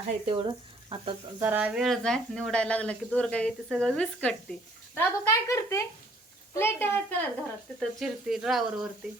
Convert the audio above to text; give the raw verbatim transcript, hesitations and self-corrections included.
आहे तेवढं. आता जरा वेळ जाय, निवडायला लागलं की दुर्गा येते, सगळं विस्कटते. दादू काय करते? प्लेट आहेत का नाही घरात? तिथं चिरते ड्रावरवरती.